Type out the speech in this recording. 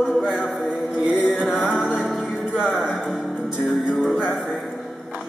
Photographing, yeah, and I let you drive until you're laughing.